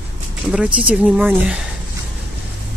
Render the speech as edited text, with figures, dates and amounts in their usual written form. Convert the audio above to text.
Обратите внимание.